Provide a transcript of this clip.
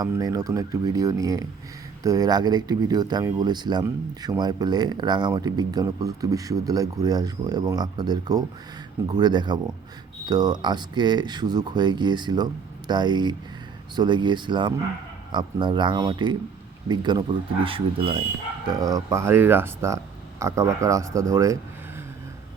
সামনে নতুন একটি ভিডিও নিয়ে। তো এর আগের একটি ভিডিওতে আমি বলেছিলাম সময় পেলে রাঙামাটি বিজ্ঞান ও প্রযুক্তি বিশ্ববিদ্যালয় ঘুরে আসব এবং আপনাদেরকেও ঘুরে দেখাবো। তো আজকে সুযোগ হয়ে গিয়েছিল, তাই চলে গিয়েছিলাম আপনার রাঙামাটি বিজ্ঞান ও প্রযুক্তি বিশ্ববিদ্যালয়। তো পাহাড়ি রাস্তা, আঁকাবাঁকা রাস্তা ধরে।